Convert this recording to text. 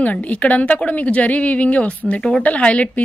అండి. ఇక్కడంతా కూడా మీకు జరీ వీవింగే వస్తుంది. Total highlight piece.